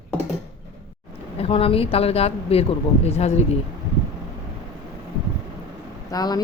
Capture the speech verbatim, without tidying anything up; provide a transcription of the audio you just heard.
এখন আমি তালের গাছ বের করব এই ঝাঁঝরি দিয়ে। তাল আমি।